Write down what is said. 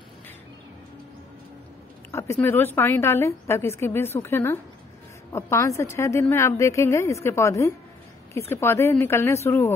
आप इसमें रोज पानी डालें ताकि इसके बीज सूखे ना। और 5 से 6 दिन में आप देखेंगे इसके पौधे निकलने शुरू हो।